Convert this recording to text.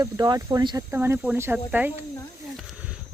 Dot 6:45 মানে 6:45।